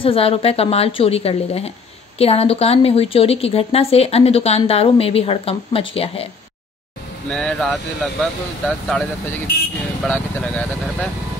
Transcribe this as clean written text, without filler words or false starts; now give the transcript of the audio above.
10,000 रुपए का माल चोरी कर ले गए हैं। किराना दुकान में हुई चोरी की घटना से अन्य दुकानदारों में भी हड़कंप मच गया है। मैं रात लगभग 10 साढ़े 10 बजे के बीच बढ़ा के चला गया था घर पे।